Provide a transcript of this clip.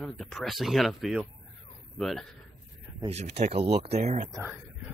Kind of depressing kind of feel, but as we take a look there at the